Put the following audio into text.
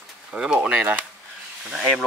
Còn cái bộ này là nó êm luôn.